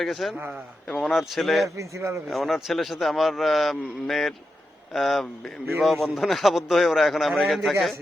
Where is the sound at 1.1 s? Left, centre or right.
Centre.